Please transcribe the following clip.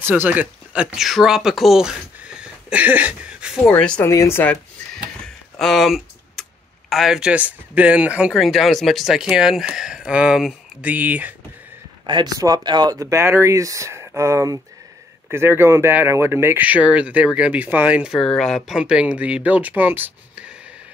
So it's like a tropical forest on the inside. I've just been hunkering down as much as I can. I had to swap out the batteries because they were going bad. I wanted to make sure that they were going to be fine for pumping the bilge pumps.